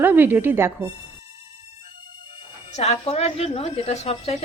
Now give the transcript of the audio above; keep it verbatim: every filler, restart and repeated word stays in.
ভিডিওটি দেখো। চা করার জন্য যেটা সবচাইতে